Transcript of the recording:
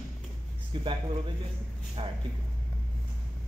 Scoot back a little bit, Jesse. All right, keep going.